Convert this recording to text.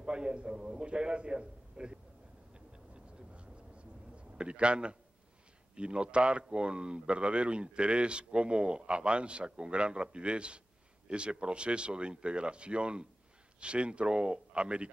España, El Salvador. Muchas gracias, presidente. Americana y notar con verdadero interés cómo avanza con gran rapidez ese proceso de integración centroamericana.